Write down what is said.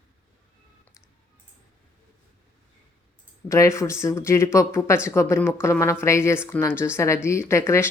Dry fruits, జీడిపప్పు, పచ్చి కొబ్బరి ముక్కలు మనం ఫ్రై చేసుకున్నాం చూసారు, అది డెకరేషన్.